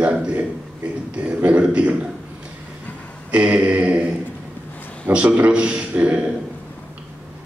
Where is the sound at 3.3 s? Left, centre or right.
Centre.